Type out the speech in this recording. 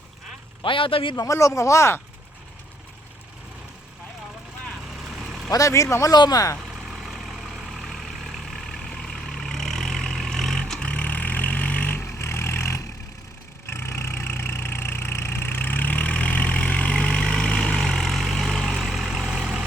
ถอยเอาตะวิดหมองมันลมกับพ่อ เอาตะวิดหมองมันลมอ่ะ